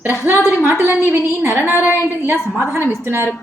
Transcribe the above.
ప్రహ్లాదుడి మాటలన్నీ విని నరనారాయణుడు ఇలా సమాధానమిస్తున్నారు.